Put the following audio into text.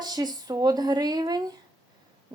600 гривень.